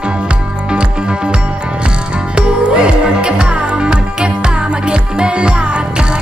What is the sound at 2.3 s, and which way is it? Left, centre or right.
Music, right.